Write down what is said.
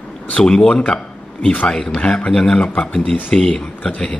0 โวลต์กับมีไฟถูกไหมฮะ เพราะฉะนั้นเราปรับเป็น DC ก็จะเห็น